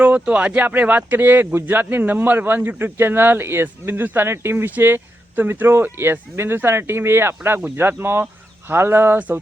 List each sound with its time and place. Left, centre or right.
0.0 s speech: centre